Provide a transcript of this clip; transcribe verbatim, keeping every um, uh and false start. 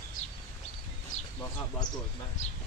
บ่ครับบ่ตรวจมา